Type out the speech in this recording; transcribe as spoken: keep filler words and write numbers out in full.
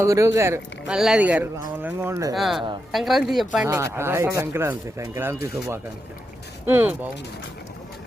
గురువు గారు మల్లాది గారు. రామలింగం అండి. ఆ, సంక్రాంతి చెప్పండి. సంక్రాంతి సంక్రాంతి శుభాకాంక్షలు. ఉమ్. బాగుంది.